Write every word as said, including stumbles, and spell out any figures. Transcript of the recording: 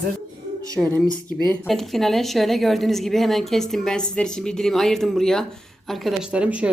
Şöyle mis gibi. Geldik finale. Şöyle gördüğünüz gibi hemen kestim ben sizler için bir dilim ayırdım buraya. Arkadaşlarım şöyle.